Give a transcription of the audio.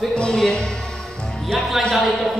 Wykonuję jak najdalej to.